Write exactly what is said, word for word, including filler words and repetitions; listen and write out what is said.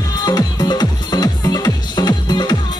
(no speech)